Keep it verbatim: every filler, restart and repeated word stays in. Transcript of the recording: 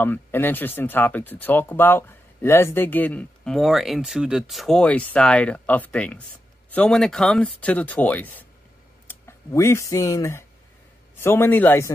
Um, an interesting topic to talk about. Let's dig in more into the toy side of things. So when it comes to the toys, we've seen so many licenses.